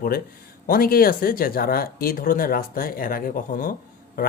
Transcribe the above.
পরে অনেকেই আছে যে যারা এই ধরনের রাস্তায় এর আগে কখনো।